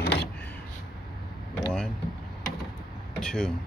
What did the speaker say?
1, 2.